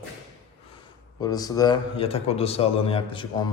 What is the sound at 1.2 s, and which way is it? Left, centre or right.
Speech, centre.